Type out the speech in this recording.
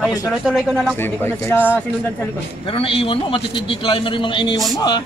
Ayun, tuloy-tuloy ko na lang po. Hindi ko na sila sinundan sa likod. Pero naiwan mo, matitindi climber yung mga iniwan mo ha.